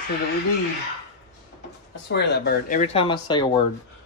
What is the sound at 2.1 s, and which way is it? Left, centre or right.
Speech, left.